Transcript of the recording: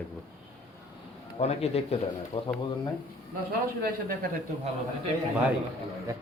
অনেকে দেখতে দেয় না, কথা বলেন নাই। না, সরাসরি এসে দেখাটাই তো ভালো, এটাই ভাই।